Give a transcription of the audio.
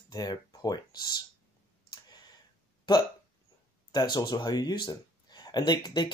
their points. But that's also how you use them. And they